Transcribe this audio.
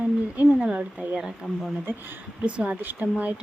ഇന്ന് നമ്മളോട് തയ്യാറാക്കാൻ പോണത് ഒരു സ്വാദിഷ്ടമായിട്ട്.